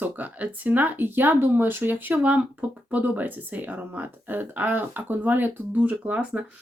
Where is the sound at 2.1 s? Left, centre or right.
Right.